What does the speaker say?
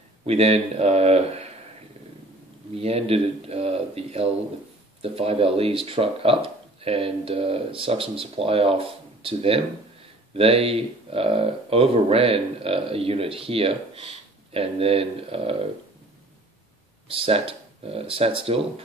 We then meandered the 5LE's truck up and sucked some supply off to them. They overran a unit here and then sat still.